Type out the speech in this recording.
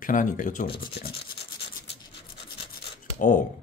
편하니까 이쪽으로 해볼게요. 오.